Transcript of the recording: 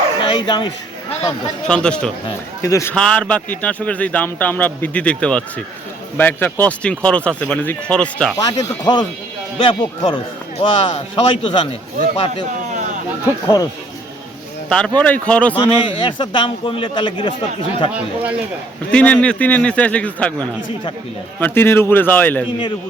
না, এই দামই সন্তুষ্ট। সন্তুষ্ট। হ্যাঁ। কিন্তু সার বা কীটনাশকের যে দামটা আমরা বৃদ্ধি দেখতে পাচ্ছি বা একটা কস্টিং খরচ আছে, মানে যে খরচটা, পাটে তো খরচ ব্যাপক খরচ, ও সবাই তো জানে যে পাটে খুব খরচ। তারপর এই খরচ মানে এর সাথে দাম কমলে তাহলে গৃহস্থ কিছুই থাকবে না। তিনের নিচে আসলে কিছু থাকবে না, কিছুই থাকবে না, মানে তিনের উপরে যাওয়াই লাগবে। তিনের উপর।